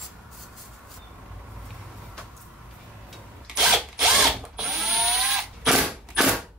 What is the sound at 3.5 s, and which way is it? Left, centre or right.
Drill, centre.